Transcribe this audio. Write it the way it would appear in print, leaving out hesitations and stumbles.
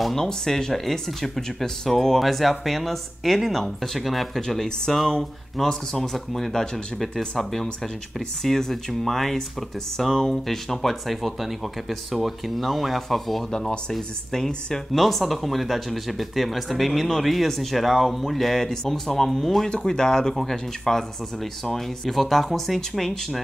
Não seja esse tipo de pessoa, mas é apenas ele não. Tá chegando a época de eleição, nós que somos a comunidade LGBT sabemos que a gente precisa de mais proteção, a gente não pode sair votando em qualquer pessoa que não é a favor da nossa existência, não só da comunidade LGBT, mas também minorias em geral, mulheres. Vamos tomar muito cuidado com o que a gente faz nessas eleições e votar conscientemente, né?